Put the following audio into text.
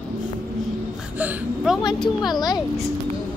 Bro went to my legs.